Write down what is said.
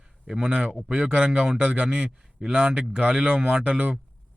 ఏమైనా ఉపయోగకరంగా ఉంటుంది. కానీ ఇలాంటి గాలిలో మాటలు.